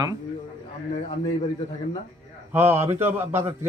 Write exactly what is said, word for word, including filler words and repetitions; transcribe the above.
আপনি আপনি এই বাড়িতে থাকেন না? হ্যাঁ, আমি তো বাজার থেকে।